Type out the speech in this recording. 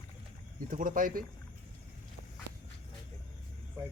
इथं कुठं पाईप आहे?